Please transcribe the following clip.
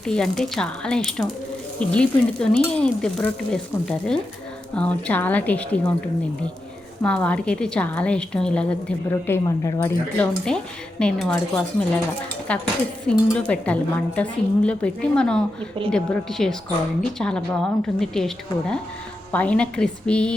అంటే చాలా ఇష్టం. ఇడ్లీ పిండితోని దిబ్బరొట్టె వేసుకుంటారు. చాలా టేస్టీగా ఉంటుందండి. మా వాడికైతే చాలా ఇష్టం ఇలాగ దిబ్బరొట్టె వేయమంటాడు. వాడు ఇంట్లో ఉంటే నేను వాడి కోసం ఇలాగ, కాకపోతే సిమ్లో పెట్టాలి, మంట సిమ్లో పెట్టి మనం దిబ్బరొట్టె చేసుకోవాలండి. చాలా బాగుంటుంది టేస్ట్ కూడా. పైన క్రిస్పీ.